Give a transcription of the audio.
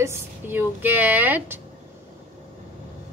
You get.